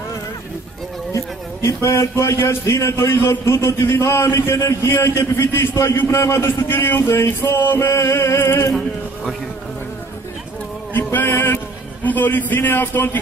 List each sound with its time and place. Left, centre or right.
1.1 s a man's voice: left
10.9 s a sound: left
12.0 s a man's voice: left